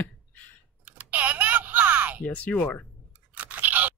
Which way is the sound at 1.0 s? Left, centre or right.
Right.